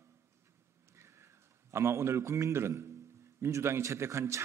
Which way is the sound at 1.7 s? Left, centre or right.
Right.